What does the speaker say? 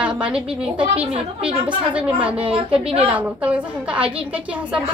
Mane bini tei bini bwsajwkni manwi, hwnkhe bini rang rok talangjak hwnkhe agi hwnkhe kisa.